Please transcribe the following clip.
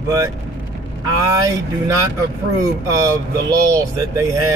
But I do not approve of the laws that they have.